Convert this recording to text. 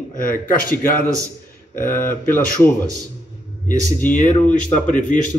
castigadas pelas chuvas. Esse dinheiro está previsto.